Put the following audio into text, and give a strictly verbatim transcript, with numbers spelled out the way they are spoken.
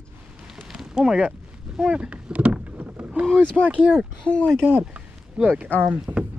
Oh my god. Oh my, oh, it's back here. Oh my god. Look, um,